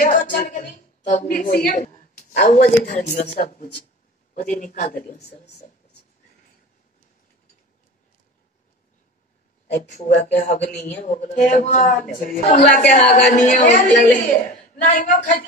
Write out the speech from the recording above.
तो चल गेली। तब आ वो जे धरलियो सब कुछ, वो जे निकाल देलियो सब कुछ। ए फुआ के हगनी हो गेलो, फुआ के हगनी हो गेलै। नहीं।